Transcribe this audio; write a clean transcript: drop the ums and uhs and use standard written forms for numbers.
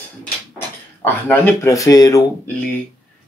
Aħna nippreferu li.